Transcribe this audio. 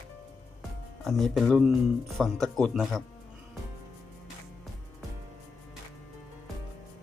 อันนี้เป็นรุ่นฝังตะกรุดนะครับ